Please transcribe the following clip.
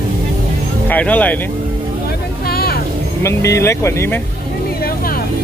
ขายเท่าไหร่นี่ 100ค่ะ มันมีเล็กกว่านี้ไหม ไม่มีแล้วค่ะ